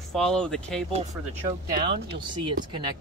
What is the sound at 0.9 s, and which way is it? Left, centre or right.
Speech, right.